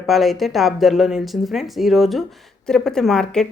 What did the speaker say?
రూపాయలు అయితే టాప్ ధరలో నిలిచింది ఫ్రెండ్స్. ఈరోజు తిరుపతి మార్కెట్.